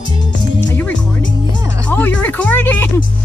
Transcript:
Are you recording? Yeah. Oh, you're recording!